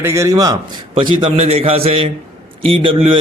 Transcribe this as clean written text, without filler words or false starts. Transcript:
કેટેગરીમાં. પછી તમને દેખાશે ઈડબ્લ્યુએસ.